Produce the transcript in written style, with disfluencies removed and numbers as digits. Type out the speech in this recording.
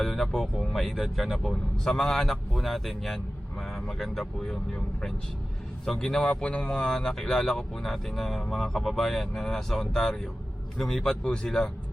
Lalo na po kung maedad ka na po. No? Sa mga anak po natin yan, maganda po yun yung French. So ginawa po ng mga nakilala ko po natin na mga kababayan na nasa Ontario, lumipat po sila.